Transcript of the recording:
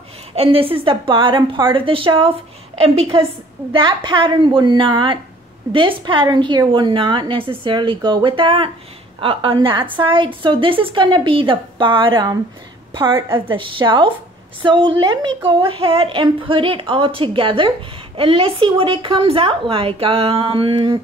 And this is the bottom part of the shelf. And because that pattern will not, this pattern here will not necessarily go with that on that side. So this is going to be the bottom part of the shelf. So let me go ahead and put it all together and let's see what it comes out like.